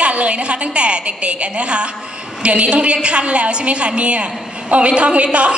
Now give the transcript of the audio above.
กันเลยนะคะ ตั้งแต่เด็กๆนะคะ เดี๋ยวนี้ต้องเรียกท่านแล้วใช่ไหมคะเนี่ยโอ้ไม่ต้องไม่ต้อง